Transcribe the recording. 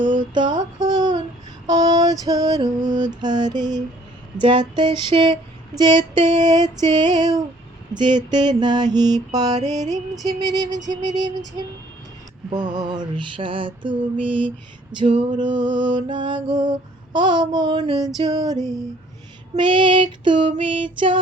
তখন অঝোর ধারে, যাতে সে যেতে চেয়েও যেতে নাহি পারে। রিমঝিম রিমঝিম রিমঝিম বর্ষা তুমি ঝোরো না গো অমন জোরে, মেঘ তুমি।